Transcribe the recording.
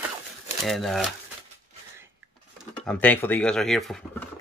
And I'm thankful that you guys are here for.